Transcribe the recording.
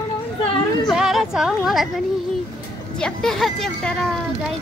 गाह्रो छ मलाई पनि, च्याप्टेर च्याप्टेर गाइस।